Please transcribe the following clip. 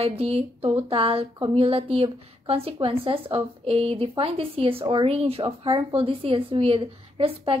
The total cumulative consequences of a defined disease or range of harmful disease with respect.